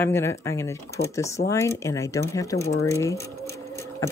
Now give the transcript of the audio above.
I'm gonna quilt this line, and I don't have to worry.